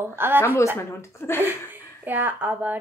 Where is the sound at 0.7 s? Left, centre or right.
Left.